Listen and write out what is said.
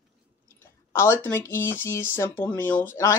I like to make easy, simple meals, and I